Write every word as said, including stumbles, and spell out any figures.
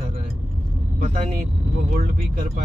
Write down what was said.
रहा है, पता नहीं वो होल्ड भी कर पाए।